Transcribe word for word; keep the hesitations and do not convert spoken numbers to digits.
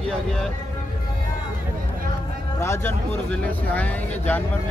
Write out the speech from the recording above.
किया गया है। राजनपुर ज़िले से आए हैं ये जानवर।